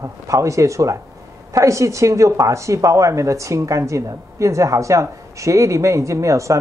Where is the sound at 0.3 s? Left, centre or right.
Right.